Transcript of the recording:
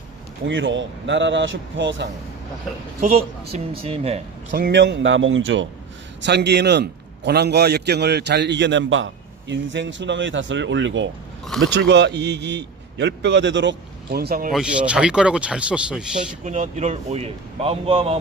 01호 나라라 슈퍼상. 소속 심심해. 성명 남홍주. 상기인은 고난과 역경을 잘 이겨낸 바 인생 순항의 닷을 올리고 매출과 이익이 10배가 되도록 본상을 수여함. 어이씨, 자기 거라고 잘 썼어. 씨. 2019년 1월 5일 마음과 마음.